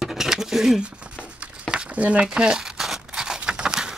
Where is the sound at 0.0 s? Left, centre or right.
Centre.